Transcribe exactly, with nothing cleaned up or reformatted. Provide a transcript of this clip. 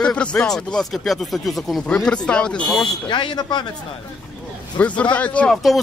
Вивчіть, будь ласка, п'яту статтю закону про Ви міліцію. Представитись можете? Я її на пам'ять знаю. Ви звертаєте Автобус.